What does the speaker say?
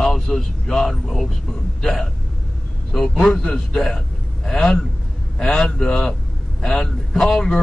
Announces John Wilkes Booth dead. So Booth is dead, and Conger.